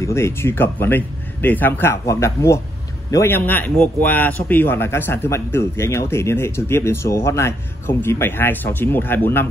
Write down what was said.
Thì có thể truy cập vào link để tham khảo hoặc đặt mua. Nếu anh em ngại mua qua Shopee hoặc là các sàn thương mại điện tử thì anh em có thể liên hệ trực tiếp đến số hotline 0972 691 245.